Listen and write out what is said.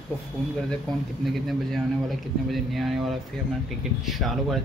तो फ़ोन करते कौन कितने कितने बजे आने वाला, कितने बजे नहीं आने वाला, फिर अपना टिकट चालू कर।